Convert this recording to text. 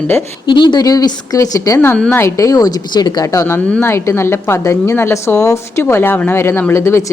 ഇനി ഇതൊരു വിസ്ക് വെച്ചിട്ട് നന്നായിട്ട് യോജിപ്പിച്ചെടുക്കുക കേട്ടോ. നന്നായിട്ട് നല്ല പതഞ്ഞ് നല്ല സോഫ്റ്റ് പോലെ ആവണ വരെ നമ്മളിത് വെച്ച്.